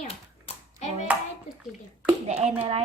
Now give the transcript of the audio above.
에메랄드 빛. 네, 에메랄드.